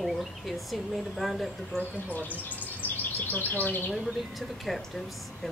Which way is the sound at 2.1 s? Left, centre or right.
Left.